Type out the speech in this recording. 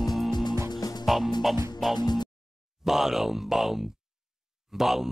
Bum bum bum. Ba-dum bum. Bum.